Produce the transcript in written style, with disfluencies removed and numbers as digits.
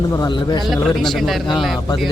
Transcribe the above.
നല്ല വേഷങ്ങൾ വരുന്നുണ്ടെന്ന്. അപ്പം അതിൽ.